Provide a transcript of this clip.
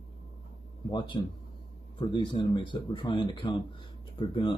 Watching for these enemies that were trying to come to prevent.